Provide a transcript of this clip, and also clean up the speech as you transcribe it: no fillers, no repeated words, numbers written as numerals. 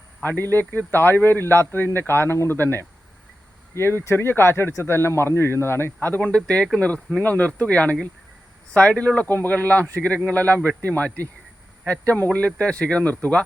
അടിയിലേക്ക് താഴ്വേരില്ലാത്തതിന്റെ കാരണം കൊണ്ട് തന്നെ ഈ ഒരു ചെറിയ കാറ്റടിച്ചാൽ തന്നെ മറിഞ്ഞു വീഴുന്നതാണ്. അതുകൊണ്ട് തേക്ക് നിങ്ങൾ നിർത്തുകയാണെങ്കിൽ സൈഡിലുള്ള കൊമ്പുകളെല്ലാം ശിഖരങ്ങളെല്ലാം വെട്ടി മാറ്റി ഏറ്റവും മുകളിലത്തെ ശിഖരം നിർത്തുക.